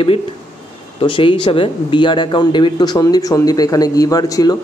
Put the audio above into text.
Debit. তো সেই হিসাবে BR account debit to Sandip. Sandip এখানে গিভার ছিল।